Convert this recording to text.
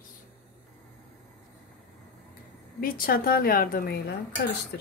Bir çatal yardımıyla karıştırıyoruz.